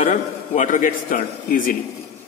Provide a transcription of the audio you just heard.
Water gets stirred easily.